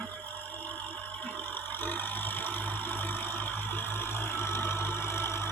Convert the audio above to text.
(no speech)